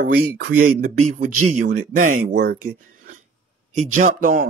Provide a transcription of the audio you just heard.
Recreating the beef with G-Unit. That ain't working. He jumped on.